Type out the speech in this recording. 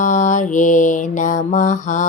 నమః.